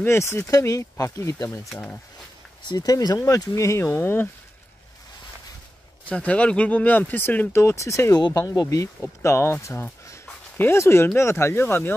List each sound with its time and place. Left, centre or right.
0.0 s speech: left
2.7 s speech: left
4.0 s speech: left
6.0 s speech: centre; by 8.2 s left
8.5 s speech: left
9.0 s speech: left